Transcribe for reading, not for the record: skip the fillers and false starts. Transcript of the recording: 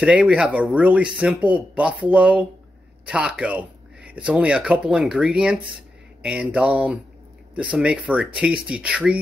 Today we have a really simple buffalo taco. It's only a couple ingredients, and this will make for a tasty treat.